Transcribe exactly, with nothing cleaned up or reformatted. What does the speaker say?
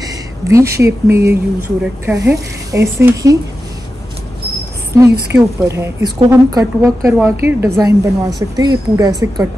V shape में ये use हो रखा है। ऐसे ही स्लीव्स के ऊपर है, इसको हम कट वर्क करवा के डिज़ाइन बनवा सकते हैं। ये पूरा ऐसे कट।